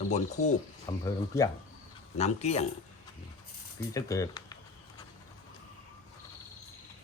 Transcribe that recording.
ตำบลคูบ อำเภอน้ำเกลี้ยง น้ำเกี้ยง ศรีสะเกษ